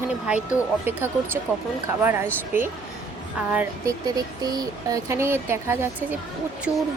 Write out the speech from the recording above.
এখানে ভাই তো অপেক্ষা করছে কখন খাবার আসবে। আর দেখতে দেখতেই এখানে দেখা যাচ্ছে যে প্রচুর।